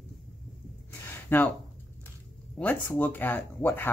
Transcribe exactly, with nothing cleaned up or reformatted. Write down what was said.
Now, let's look at what